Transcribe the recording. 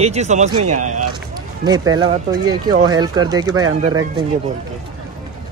ये चीज़ समझ नहीं आया यार। नहीं, पहला बात तो ये है कि वो हेल्प कर दे कि भाई अंदर रख देंगे बोल के।